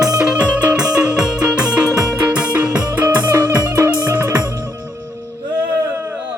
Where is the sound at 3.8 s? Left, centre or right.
Right.